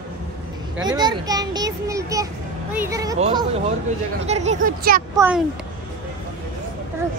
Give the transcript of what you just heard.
इधर कैंडीज मिलती है और इधर और कोई जगह। इधर देखो चेक पॉइंट।